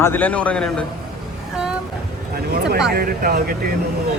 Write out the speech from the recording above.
അതിലെ നൂറ് എങ്ങനെയുണ്ട്? അനുമോളെ ഭയങ്കരമായിട്ട് ടാർഗറ്റ് ചെയ്യുന്നു.